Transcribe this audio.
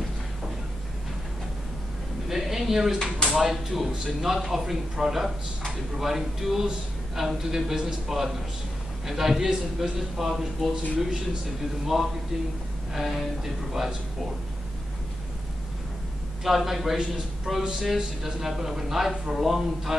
The aim here is to provide tools. They're not offering products, they're providing tools to their business partners. And the idea is that business partners build solutions, they do the marketing, and they provide support. Cloud migration is a process. It doesn't happen overnight. For a long time.